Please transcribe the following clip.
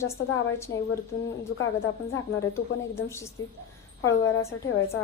जास्त दाबायची नाही. वरतून जो कागद आपण झाकणार आहे तो पण एकदम शिस्तीत हळूवार असं ठेवायचा.